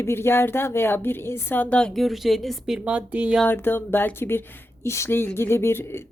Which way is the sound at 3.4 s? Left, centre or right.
Left.